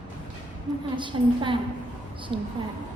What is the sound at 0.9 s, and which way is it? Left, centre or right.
A woman's voice, centre.